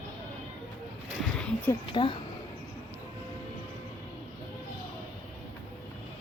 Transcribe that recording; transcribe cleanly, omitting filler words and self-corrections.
এই যে একটা।